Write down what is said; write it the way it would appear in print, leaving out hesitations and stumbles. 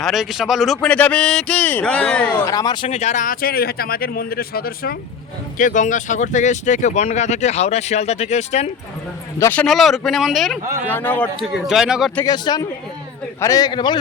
হরে কৃষ্ণ বল রুক্মিণী দেবী কি। আর আমার সঙ্গে যারা আছেন এই হচ্ছে আমাদের মন্দিরের সদস্য। কেউ গঙ্গাসাগর থেকে এসছে, কেউ বনগাঁ থেকে, হাওড়া শিয়ালদা থেকে এসছেন। দর্শন হলো রুক্মিণী মন্দির? জয়নগর থেকে। জয়নগর থেকে এসছেন। হরে কৃষ্ণ বল।